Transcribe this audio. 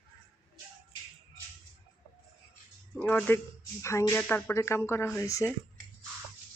অর্ধেক ভাঙ্গা তারপরে কাম করা হয়েছে।